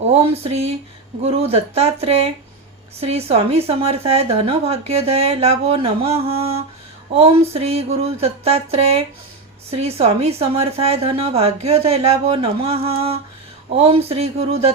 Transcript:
ओम श्री गुरु दत्तात्रय श्री स्वामी समर्थाय धनभाग्योदय लाभो नमः. ओम श्री गुरु दत्तात्रय श्री स्वामी समर्थाय धन भाग्योदय लाभो नमः. ओम श्री गुरु.